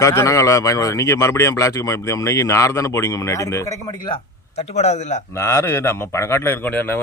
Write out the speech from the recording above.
சொன்னாங்க பயன்படுத்த. நீங்கள் மறுபடியும் பிளாஸ்டிக் பயன்படுத்தி முன்னாடி நார் தானே போடுங்க முன்னாடி இந்த கிடைக்க மாட்டேங்களா, தட்டுப்பாடாதுல்ல. நார் நம்ம பணக்காட்டில் இருக்க வேண்டிய.